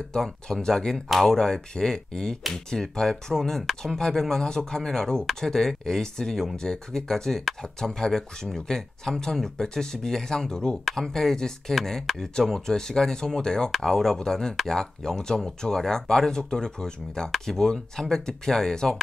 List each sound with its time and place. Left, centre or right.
0.1 s speech: centre
10.9 s speech: centre